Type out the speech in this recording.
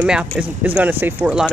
Map is going to say Fort Lauderdale.